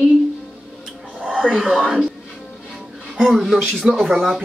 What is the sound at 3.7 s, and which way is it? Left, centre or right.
Speech, centre.